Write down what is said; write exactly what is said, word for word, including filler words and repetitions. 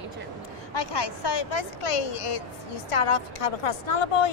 Okay, so basically it's you start off, you come across Nullarbor,